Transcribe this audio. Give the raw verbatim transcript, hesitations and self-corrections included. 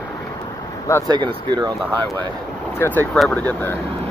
Not taking a scooter on the highway. It's gonna take forever to get there.